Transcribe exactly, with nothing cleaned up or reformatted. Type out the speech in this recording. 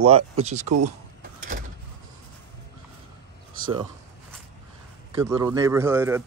Lot, which is cool. So, good little neighborhood.